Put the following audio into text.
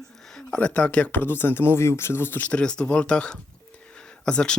Ale tak jak producent mówił, przy 240 V, a zaczyna.